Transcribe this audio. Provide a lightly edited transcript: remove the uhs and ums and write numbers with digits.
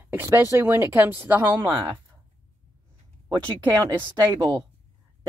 Especially when it comes to the home life. What you count as stable.